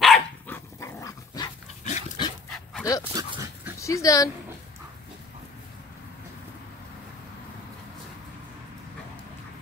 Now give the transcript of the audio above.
Yep. She's done.